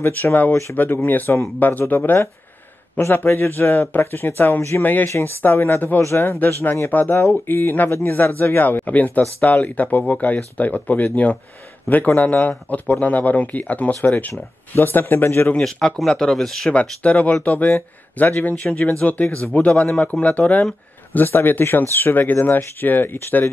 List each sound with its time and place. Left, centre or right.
0.0 s a man's voice: left
3.0 s a man's voice: left
5.0 s a man's voice: left
6.0 s speech: left
6.4 s a man's voice: left
15.6 s speech: centre
17.0 s speech: left
19.7 s speech: centre
21.1 s a man's voice: left